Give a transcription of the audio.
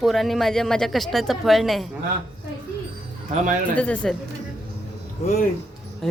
पोरांनी माझ्या माझ्या कष्टाचं फळ नाही. तिथंच असेल. होय.